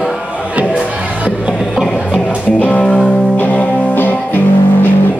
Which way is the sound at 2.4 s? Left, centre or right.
Left.